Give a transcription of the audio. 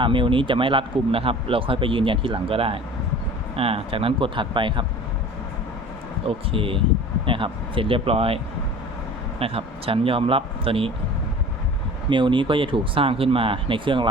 เมลนี้จะไม่รัดกุมนะครับ เราค่อยไปยืนยันทีหลังก็ได้ จากนั้นกดถัดไปครับ โอเคนะครับ เสร็จเรียบร้อยนะครับ ฉันยอมรับตัวนี้ เมลนี้ก็จะถูกสร้างขึ้นมาในเครื่องเรา